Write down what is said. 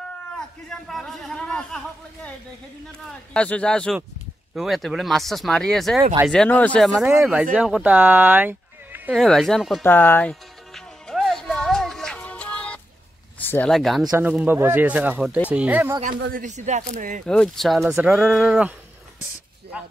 আছো, যাই আছো। তো ইয়াতে বোলে মাছ চাছ মাৰি আছে, ভাইজানো আছে আমাৰ। এই ভাইজান কোটাই, এই ভাইজান কোটাই। চেলা গান চানো কোনোবা বজি আছে কাষতে। মই গান বাজি দিছো দে, একো নহয়। ঐ চাল আছে, ৰ ৰ ৰ।